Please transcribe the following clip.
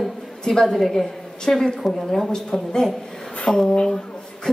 디바들에게 tribute 공연을 하고 싶었는데.